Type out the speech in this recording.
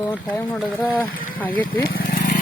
Time ನೋಡಿದ್ರೆ ಆಗೈತಿ.